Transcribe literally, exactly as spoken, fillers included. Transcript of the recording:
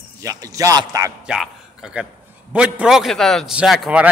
Я, я так, я. Как это? Будь проклят этот Джек.